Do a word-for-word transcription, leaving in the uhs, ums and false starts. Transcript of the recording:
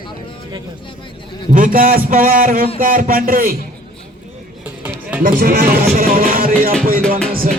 विकास पवार, ओंकार पांढरे. लक्ष पवार या पैलवानासाठी.